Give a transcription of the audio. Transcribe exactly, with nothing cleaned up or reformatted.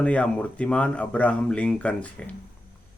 આ મૂર્તિમાન Abraham Lincoln છે.